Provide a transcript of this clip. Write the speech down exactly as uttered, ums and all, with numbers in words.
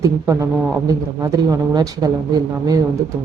Think பண்ணணும் அப்படிங்கிற மாதிரியான உணர்ச்சிகள் வந்து எல்லாமே வந்து தோணும்.